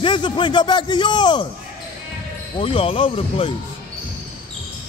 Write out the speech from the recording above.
Discipline, go back to yours. Boy, you all over the place.